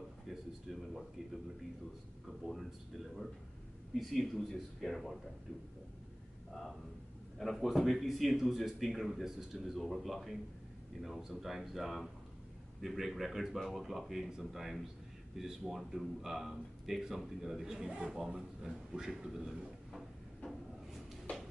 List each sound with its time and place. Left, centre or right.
0.3 s a sound: centre
2.2 s speech: centre
7.5 s speech: centre
21.3 s music: left